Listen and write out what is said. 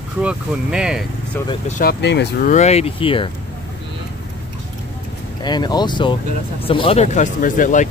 Krua Khun Mae. So the shop name is right here. And also, some other customers that like